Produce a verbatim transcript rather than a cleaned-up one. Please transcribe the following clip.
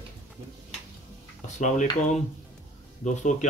अस्सलाम वालेकुम दोस्तों, क्या।